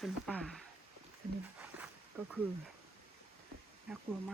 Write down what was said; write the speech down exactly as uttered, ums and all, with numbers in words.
เป็นป่า สนิท ก็คือ น่ากลัวมาก.